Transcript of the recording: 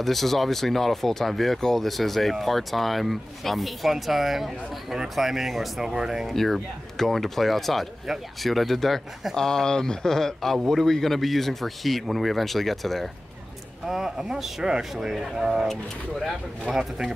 This is obviously not a full-time vehicle. This is a part-time. Fun time when we're climbing or snowboarding. You're going to play outside. Yep. See what I did there? What are we going to be using for heat when we eventually get to there? I'm not sure actually. We'll have to think